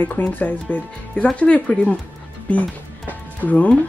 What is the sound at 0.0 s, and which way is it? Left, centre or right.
Speech, left.